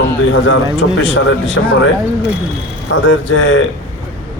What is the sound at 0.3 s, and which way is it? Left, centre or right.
Speech, left.